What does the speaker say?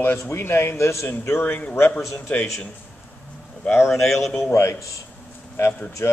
As we name this enduring representation of our inalienable rights after Judge.